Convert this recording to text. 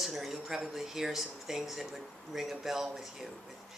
You'll probably hear some things that would ring a bell with you.